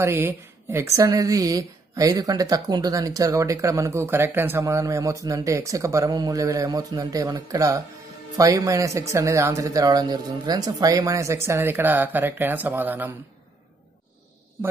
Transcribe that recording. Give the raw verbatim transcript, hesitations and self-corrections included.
మరి ఎక్స్ అనేది ఐదు కంటే తక్కువ ఉంటుందని ఇచ్చారు కాబట్టి ఇక్కడ మనకు కరెక్ట్ అయిన సమాధానం ఏమవుతుందంటే ఎక్స్ యొక్క పరమ మూల్య విలువ ఏమవుతుందంటే మనకి ఇక్కడ five minus X అనేది ఆన్సర్ అయితే రావడం జరుగుతుంది friends. Five minus X అనేది ఇక్కడ కరెక్ట్ అయిన సమాధానం.